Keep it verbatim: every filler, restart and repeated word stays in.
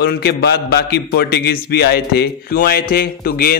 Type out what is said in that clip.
और उनके बाद बाकी पोर्टुगीज भी आए थे। क्यों आए थे? To gain.